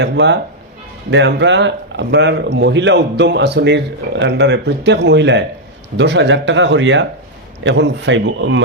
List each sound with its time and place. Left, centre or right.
0.0 s speech: right